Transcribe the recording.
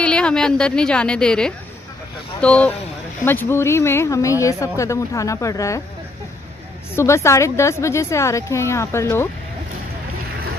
के लिए हमें अंदर नहीं जाने दे रहे, तो मजबूरी में हमें ये सब कदम उठाना पड़ रहा है। सुबह 10:30 बजे से आ रखे हैं यहाँ पर लोग।